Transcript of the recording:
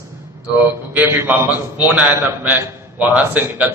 तो क्योंकि अभी मामा का फोन आया था, मैं वहाँ से निकल।